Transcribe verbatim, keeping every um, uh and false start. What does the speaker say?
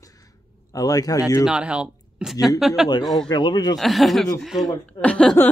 I like how you... That did not help. You, you're like, okay, let me just, let me just go like... Uh.